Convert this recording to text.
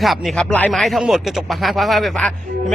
ขับนี่ครับลายไม้ทั้งหมดกระจกปากไฟฟ้าเห็นไหม